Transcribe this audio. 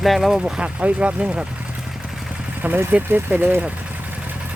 แรกเราบ่คักเอาอีกรอบนึงครับ ทำให้ติดๆไปเลยครับ